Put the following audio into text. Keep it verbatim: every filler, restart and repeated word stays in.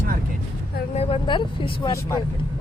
Market. Harne Bandar fish market. Market.